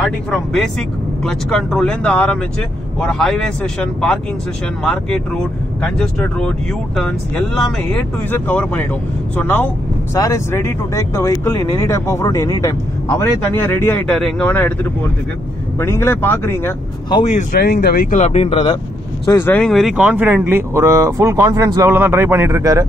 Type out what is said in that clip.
Starting from basic clutch கண்ட்ரோல்லேருந்து ஆரம்பிச்சு ஒரு highway session, parking session, market road, congested road, U turns எல்லாமே A to Z cover பண்ணிடும். So now sir is ready to take the vehicle in any type of road, any time. அவரே தனியாக ready ஆயிட்டாரு எங்க வேணா எடுத்துட்டு போறதுக்கு. இப்போ நீங்களே பாக்குறீங்க how is driving the vehicle அப்படின்றத. So is driving very confidently, ஒரு ஃபுல் கான்ஃபிடன்ஸ் லெவலில் தான் ட்ரைவ் பண்ணிட்டு இருக்காரு.